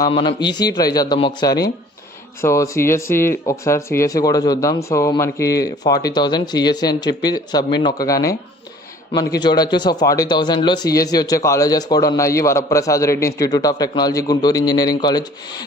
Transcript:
మనం EC try చేద్దాం ఒకసారి. సో సిఎస్సి ఒకసారి సిఎస్సి కూడా చూద్దాం. సో మనకి 40,000 సిఎస్సి అని చెప్పి సబ్మిట్ నొక్కగానే మనకి చూడొచ్చు. సో 40,000లో సిఎస్సి వచ్చే కాలేజెస్ కూడా ఉన్నాయి. Varaprasad Reddy institute of technology, Guntur engineering college.